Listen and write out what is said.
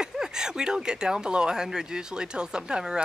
We don't get down below 100 usually till sometime around.